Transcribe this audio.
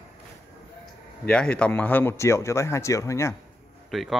Giá thì tầm hơn 1 triệu cho tới 2 triệu thôi nha, tùy con.